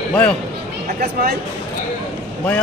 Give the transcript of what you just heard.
Smile. Aka smile. Smile.